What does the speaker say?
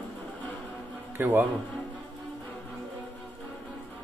Qué guapo.